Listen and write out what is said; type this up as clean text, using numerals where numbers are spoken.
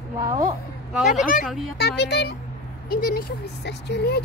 Mau. Lawan Australia Tapi kan Indonesia versus Australia.